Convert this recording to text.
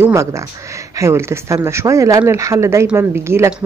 ومجدع. حاول تستنى شوية لأن الحل دايما بيجيلك.